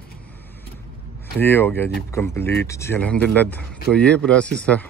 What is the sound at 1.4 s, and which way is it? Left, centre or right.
Speech, centre.